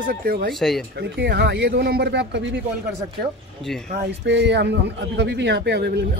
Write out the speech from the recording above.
सकते हो भाई। सही है। देखिए हाँ, ये 2 नंबर पे आप कभी भी कॉल कर सकते हो। जी। हाँ, इस पे हम अभी कभी भी यहाँ पे अवेलेबल।